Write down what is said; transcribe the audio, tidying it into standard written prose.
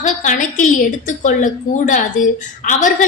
கணக்கில் எடுத்துக்கொள்ளக் கூடாது. அவர்கள்.